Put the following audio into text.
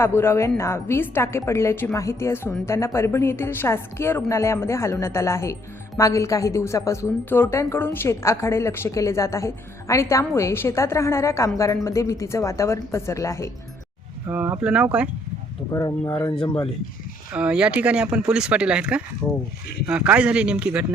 बाबूराव यांना 20 टाके पडल्याची माहिती असून त्यांना परभणी येथील शासकीय रुग्णालयामध्ये हलवण्यात आलं आहे. मागील काही दिवसापासून चोरट्यांकडून शेत आखाडे लक्ष्य केले जात आहेत आणि त्यामुळे शेतात राहणाऱ्या कामगारांमध्ये भीतीचं वातावरण पसरलं आहे. आपलं नाव काय? तुकाराम नारायण जंबाले. या ठिकाणी आपण पोलीस पाटील आहेत का? हो. काय झाली नेमकी घटना?